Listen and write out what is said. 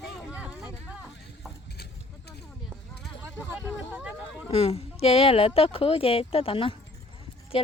Ừ, vậy là tôi khứ vậy tôi tao nó.